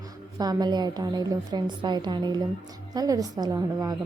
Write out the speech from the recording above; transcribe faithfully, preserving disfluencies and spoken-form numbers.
Family ആയിട്ടാണെങ്കിലും ഫ്രണ്ട്സായിട്ടാണെങ്കിലും നല്ലൊരു സ്ഥലമാണ് വാഗമൺ.